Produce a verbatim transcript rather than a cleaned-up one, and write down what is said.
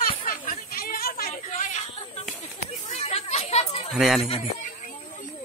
Ăn đi, ăn đi, ăn đi.